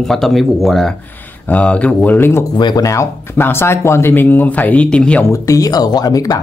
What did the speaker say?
Quan tâm cái vụ gọi là cái vụ lĩnh vực về quần áo. Bảng size quần thì mình phải đi tìm hiểu một tí ở gọi là mấy cái bảng.